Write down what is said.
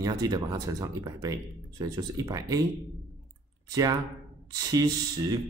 你要记得把它乘上100倍，所以就是100A 加70。